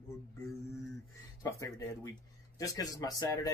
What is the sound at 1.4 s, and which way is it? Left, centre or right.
Speech, centre.